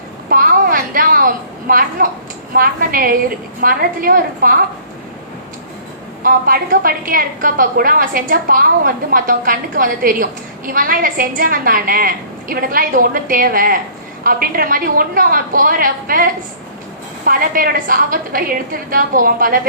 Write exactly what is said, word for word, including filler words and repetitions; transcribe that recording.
பாவம் வந்து அவன் மரணம் மரண நெ- இரு- மரணத்துலேயும் இருப்பான். அவன் படுக்க படுக்கையாக இருக்கப்ப கூட அவன் செஞ்ச பாவம் வந்து மற்றவங்க கண்ணுக்கு வந்து தெரியும். இவன்லாம் இதை செஞ்சவன் தானே, இவனுக்கெல்லாம் இது ஒன்றும் தேவை அப்படின்ற மாதிரி ஒன்றும் அவன் போகிறப்ப பல பேரோட சாபத்தை தான் எடுத்துட்டு தான் போவான். பல.